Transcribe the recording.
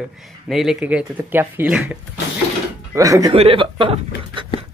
नहीं लेके गए थे तो क्या फील है? गोरे बाबा।